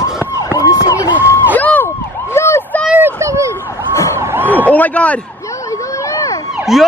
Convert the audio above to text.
Oh, this should be the. Yo! Yo, Cyrus coming! Oh my god! Yo, he's over there! Yo!